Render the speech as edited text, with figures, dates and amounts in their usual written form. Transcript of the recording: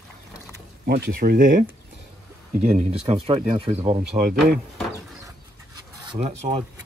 Once you're through there, again, you can just come straight down through the bottom side there. On that side.